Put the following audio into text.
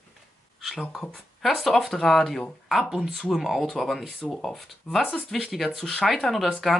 Schlaukopf. Hörst du oft Radio? Ab und zu im Auto, aber nicht so oft. Was ist wichtiger, zu scheitern oder es gar